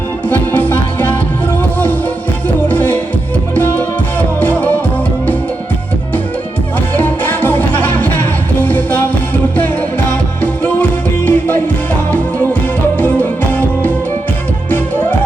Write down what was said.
សិនបបាយ៉ាស្រួលស្រួលទេម្ដង អរគុណ បបាយ៉ាស្រួលទៅតាមស្រួលទេម្ដងស្រួលពីរបីដងស្រួលទៅស្រួលមក។